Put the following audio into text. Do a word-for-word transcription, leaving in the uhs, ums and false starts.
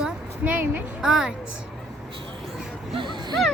Neymiş? Ağaç.